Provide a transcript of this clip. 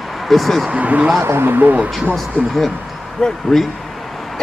It says, rely on the Lord, trust in him. Right. Read.